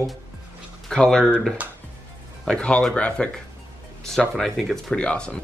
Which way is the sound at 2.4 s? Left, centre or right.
Centre.